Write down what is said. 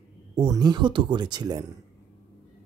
ও নিহত করেছিলেন।